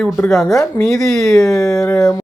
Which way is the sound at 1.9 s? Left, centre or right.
Left.